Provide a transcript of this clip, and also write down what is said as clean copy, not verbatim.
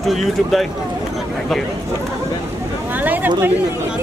To YouTube Dai.